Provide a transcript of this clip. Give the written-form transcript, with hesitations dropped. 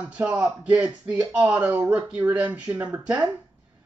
Top gets the auto rookie redemption number 10.